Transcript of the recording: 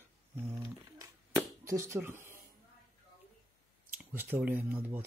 Тестер выставляем на 20.